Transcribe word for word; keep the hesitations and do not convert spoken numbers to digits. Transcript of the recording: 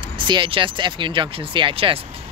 C H S to Effingham Junction C H S.